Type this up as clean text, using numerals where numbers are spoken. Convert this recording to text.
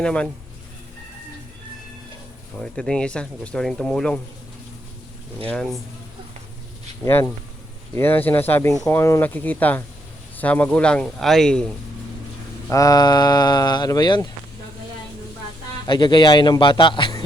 Naman. Oh, ito din isa. Gusto rin tumulong. Yan. Yan. Yan ang sinasabing kung ano nakikita sa magulang ay ano ba yan? Gagayahin ng bata. Ay gagayahin ng bata.